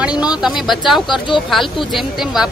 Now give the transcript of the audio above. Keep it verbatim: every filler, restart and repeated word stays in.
પાણીનો તમે બચાવ કરજો, ફાલતુ જેમ તેમ.